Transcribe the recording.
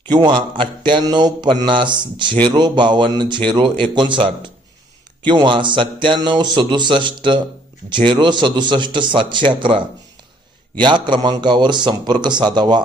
किंवा 9850052059 किंवा 9767067711 या क्रमांकावर संपर्क साधावा.